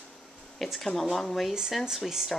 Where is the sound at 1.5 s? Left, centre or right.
Centre.